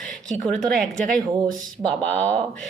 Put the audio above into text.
কি করে তোরা এক জায়গায় হোস বাবা।